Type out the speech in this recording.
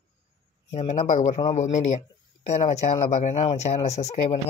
நம்ம என்ன பார்க்க போகிறோம்னா பொமேரியன். இப்போ நம்ம சேனலை பார்க்குறேன்னா நம்ம சேனலை சப்ஸ்கிரைப் பண்ணுங்கள்.